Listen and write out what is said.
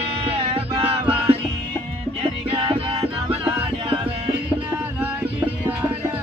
Bhavani ನೆರಿಗಾಗ ನವಲಾಡ್ಯಾವೆ.